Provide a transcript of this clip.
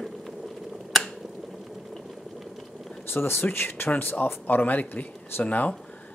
So the switch turns off automatically. So now